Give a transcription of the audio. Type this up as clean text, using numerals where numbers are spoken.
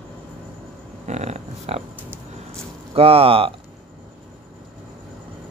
ครับ ก็